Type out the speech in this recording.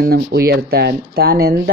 നിന്നും ഉയർത്താൻ താൻ.